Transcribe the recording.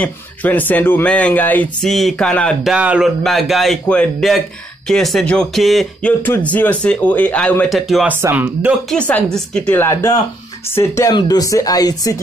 Jwenn Sendomeng, Ayiti, Kanada, lòt bagay, Kwèdèk, ke se djoke, yo tout di yo se OEA, yo met tèt yo ansanm. Donk, kisa k diskite ladan? Se tèm dosye Ayiti.